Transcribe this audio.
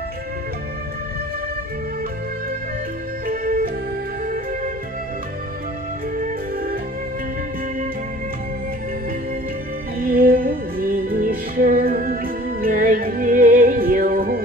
夜已深呀，月又。